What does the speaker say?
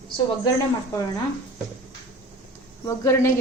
So ಒಗ್ಗರಣೆ ಮಾಡ್ಕೊಳ್ಳೋಣ. ಒಗ್ಗರಣೆಗೆ.